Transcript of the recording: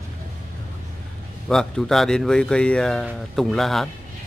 Vâng, chúng ta đến với cây tùng La Hán.